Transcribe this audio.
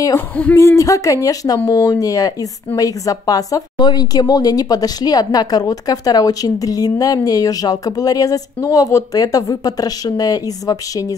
И у меня, конечно, молния из моих запасов. Новенькие молнии не подошли, одна короткая, вторая очень длинная, мне ее жалко было резать. Ну а вот это выпотрошенная из вообще не